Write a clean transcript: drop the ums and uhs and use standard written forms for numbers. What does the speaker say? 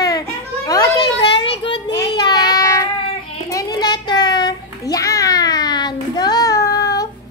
Okay, very good, Nia. Any letter. Yan. Go.